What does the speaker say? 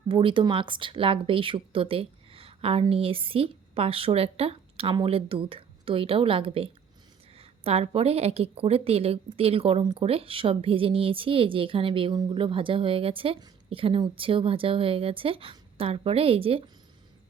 বড়ি তো মাস্ট লাগবেই শুক্তোতে। আর নিয়ে এসেছি 500-র একটা আমলের দুধ, তো এটাও লাগবে। তারপরে এক এক করে তেল গরম করে সব ভেজে নিয়েছি। এই যে এখানে বেগুনগুলো ভাজা হয়ে গেছে, এখানে উচ্ছেও ভাজা হয়ে গেছে। তারপরে এই যে।